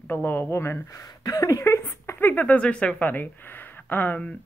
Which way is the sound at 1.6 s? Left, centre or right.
Left.